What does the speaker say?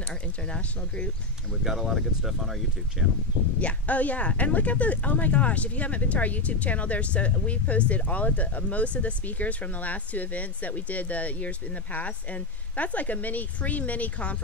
Our international group. And we've got a lot of good stuff on our YouTube channel. Yeah. Oh, yeah. And look at the, oh my gosh, if you haven't been to our YouTube channel, we posted all of the, most of the speakers from the last two events that we did the years in the past. And that's like a free mini conference.